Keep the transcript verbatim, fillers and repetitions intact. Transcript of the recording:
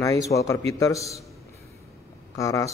Nice Walker Peters, Karas.